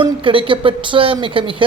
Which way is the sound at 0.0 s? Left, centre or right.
Right.